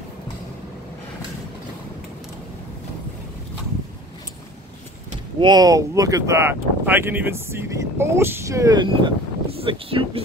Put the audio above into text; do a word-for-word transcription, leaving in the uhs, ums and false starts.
Whoa, look at that. I can even see the ocean. This is a cute